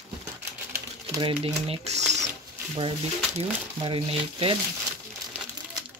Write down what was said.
Breading mix barbecue marinated.